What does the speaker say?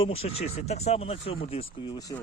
Тому що чистить. Так само на цьому дискові. Ось.